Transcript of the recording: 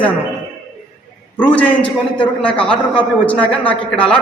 Prove చేయించుకొని తిరిగి నాకు ఆర్డర్ కాపీ వచ్చినాక నాకు ఇక్కడ.